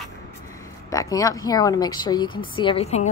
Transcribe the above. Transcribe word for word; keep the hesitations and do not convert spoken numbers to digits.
Backing up here, I wanna make sure you can see everything.